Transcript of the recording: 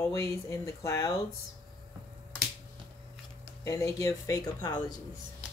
Always in the clouds, and they give fake apologies.